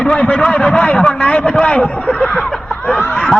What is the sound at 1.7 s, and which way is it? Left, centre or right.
Speech, left.